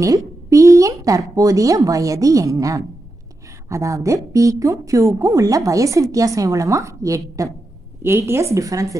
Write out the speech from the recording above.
பியின் தற்போதைய வயது என்ன? அதாவது பிக்கும் கியூக்கும் உள்ள வயசு வித்தியாசம் எவ்வளோமா? 8. 8 years difference.